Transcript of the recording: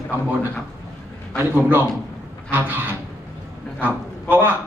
ตำบลนะครับ อันนี้ผมลองท้าทาย นะครับ เพราะว่า